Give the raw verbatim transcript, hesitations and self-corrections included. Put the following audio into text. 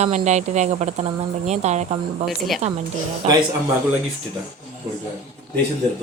കമൻറ്റായിട്ട് രേഖപ്പെടുത്തണം എന്നുണ്ടെങ്കിൽ താഴെ കമൻറ്റ് ബോക്സിൽ കമൻറ്റ് ചെയ്യാം കേട്ടോ. ഗൈസ്, അമ്മാക്കുള്ള ഗിഫ്റ്റ് ഇട്ടാ കൊടുക്കുക. ദേഷ്യം തീർത്തു.